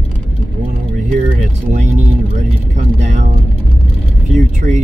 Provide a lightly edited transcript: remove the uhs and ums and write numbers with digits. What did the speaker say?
There's one over here that's leaning, ready to come down. A few trees.